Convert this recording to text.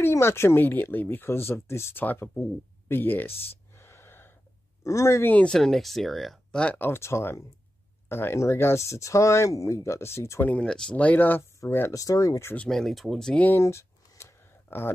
Much immediately because of this type of bull BS. Moving into the next area, that of time. In regards to time, we got to see 20 minutes later throughout the story, which was mainly towards the end.